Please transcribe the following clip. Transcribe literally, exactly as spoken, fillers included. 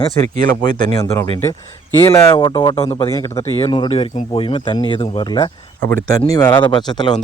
சரி, கீழே போய் தண்ணி வந்துடும் அப்படின்ட்டு கீழே ஓட்ட ஓட்ட வந்து பார்த்திங்கன்னா கிட்டத்தட்ட ஏழ்நூறு அடி வரைக்கும் போயுமே தண்ணி எதுவும் வரல. அப்படி தண்ணி வராத பட்சத்தில் வந்து.